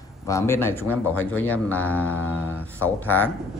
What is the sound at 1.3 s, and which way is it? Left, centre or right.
Speech, centre.